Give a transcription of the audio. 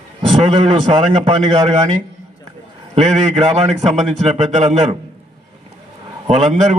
సోదరులు సారంగపాణి గారు కానీ, లేదా ఈ గ్రామానికి సంబంధించిన పెద్దలందరూ వాళ్ళందరూ.